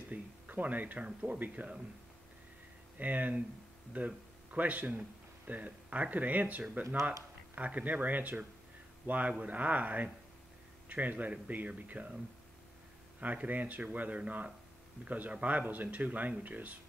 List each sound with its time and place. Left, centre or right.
0.1 s a sound: right
1.0 s speech: right
3.0 s a man's voice: right
13.2 s speech: right